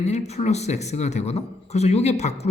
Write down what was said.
1 플러스 x가 되거든. 그래서 요게 밖으로.